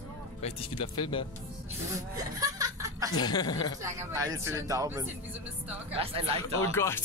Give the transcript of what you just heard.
Weil ich dich wieder filme. Eines für den Daumen. Ein bisschen wie so eine Stalker. Lass ein Like da. Oh Gott.